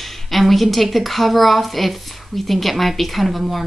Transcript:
And we can take the cover off if we think it might be kind of a more